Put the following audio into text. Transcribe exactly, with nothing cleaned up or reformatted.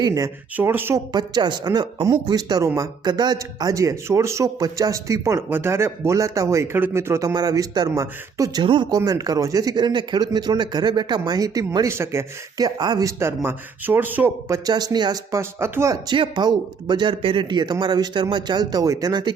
લઈને સોળસો પચાસ અને અમુક વિસ્તારોમાં કદાચ આજે સોળસો પચાસથી પણ વધારે બોલાતા હોય ખેડૂત મિત્રો તમારા વિસ્તારમાં, તો જરૂર કોમેન્ટ કરો, જેથી કરીને ખેડૂત મિત્રોને ઘરે બેઠા માહિતી મળી શકે કે આ વિસ્તારમાં સોળસો પચાસની આસપાસ અથવા જે ભાવ બજાર પેરેટીએ તમારા વિસ્તારમાં ચાલતા હોય તેનાથી.